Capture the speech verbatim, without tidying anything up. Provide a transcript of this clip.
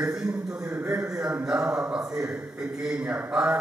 Recinto del verde andaba a pacer, pequeña, pálida.